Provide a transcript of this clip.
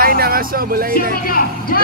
Bulay na kaso, bulay na.